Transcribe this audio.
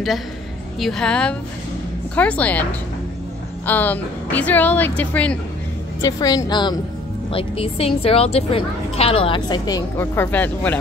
You have Carsland. These are all like different, like these things, they're all different Cadillacs, I think, or Corvette, whatever.